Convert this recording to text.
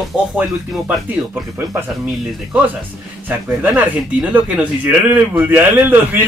Ojo el último partido, porque pueden pasar miles de cosas. ¿Se acuerdan argentinos lo que nos hicieron en el Mundial del 2000?